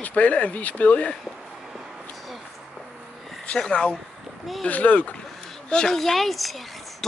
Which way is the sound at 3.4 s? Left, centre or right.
Left.